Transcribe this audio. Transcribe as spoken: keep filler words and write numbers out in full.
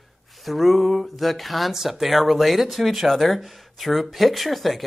Through the concept. They are related to each other through picture thinking.